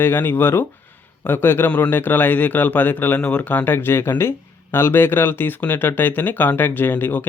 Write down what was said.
కానీ ఇవ్వరు. 1 ఎకరం, 2 ఎకరాలు, 5 ఎకరాలు, 10 ఎకరాలు అని ఎవరు కాంటాక్ట్ చేయకండి. 40 ఎకరాలు తీసుకునేటట్టు అయితేనే కాంటాక్ట్ చేయండి. ఓకే.